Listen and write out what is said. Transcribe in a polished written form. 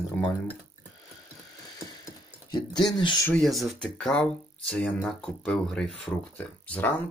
Нормальному. Єдине, що я завтикав, це я накупив грейпфрукти. Зранку.